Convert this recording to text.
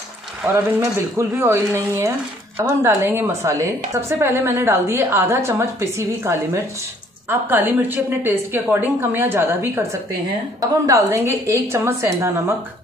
और अब इनमें बिल्कुल भी ऑयल नहीं है। अब हम डालेंगे मसाले। सबसे पहले मैंने डाल दिए आधा चम्मच पिसी हुई काली मिर्च। आप काली मिर्ची अपने टेस्ट के अकॉर्डिंग कम या ज्यादा भी कर सकते हैं। अब हम डाल देंगे 1 चम्मच सेंधा नमक।